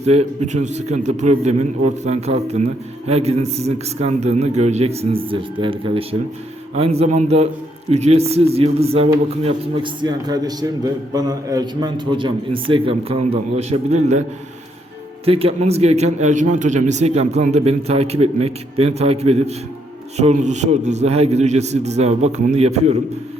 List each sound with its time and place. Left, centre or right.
0.0 s a man's voice: right